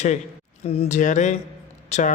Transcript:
છે. જ્યારે.